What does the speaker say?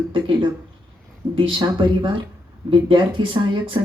केलं. दिशा परिवार, विद्यार्थी सहाय्यक.